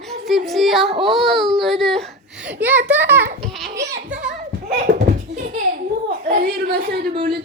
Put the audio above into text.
Simsiyah oldu. Yeter. Yeter. Eğilmeseydi böyle.